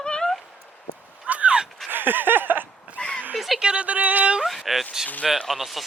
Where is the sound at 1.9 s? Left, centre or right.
Right.